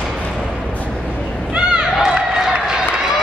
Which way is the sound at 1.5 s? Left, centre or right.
Centre.